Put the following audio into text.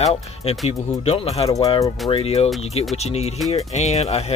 Out, and people who don't know how to wire up a radio, you get what you need here. And I